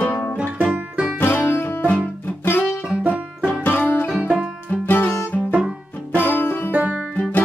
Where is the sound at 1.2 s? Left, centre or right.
Left.